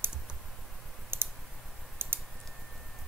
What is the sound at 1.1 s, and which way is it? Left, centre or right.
Clicking, right.